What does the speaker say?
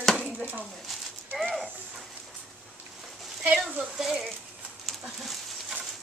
Needs a helmet. Pedals up there.